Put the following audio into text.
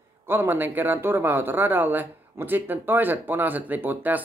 Kolmannen kerran turva-auto radalle, mutta sitten toiset punaiset liput tässä.